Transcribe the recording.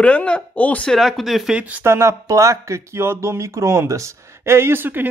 Membrana ou será que o defeito está na placa aqui, ó, do micro-ondas? É isso que a gente